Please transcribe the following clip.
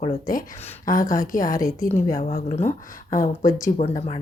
ಹಾಗಾಗಿ ಆ ರೀತಿ ನೀವು ಯಾವಾಗ್ಲೂ ಬಜ್ಜಿ ಬೋಂಡ.